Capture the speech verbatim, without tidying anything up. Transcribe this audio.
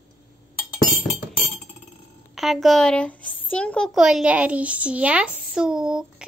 Agora, cinco colheres de açúcar.